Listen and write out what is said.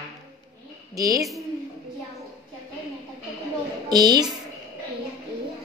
This is.